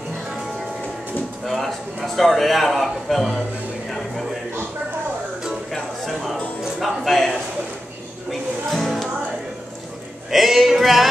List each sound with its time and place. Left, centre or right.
1.4 s a man's voice: centre
3.9 s music: centre
5.7 s music: centre
6.8 s a sound: centre
8.3 s music: centre
10.3 s a man's voice: centre